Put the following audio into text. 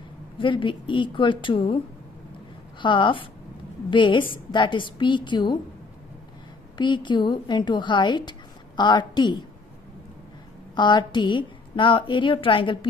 Will be equal to half base, that is PQ into height RT. Now area of triangle.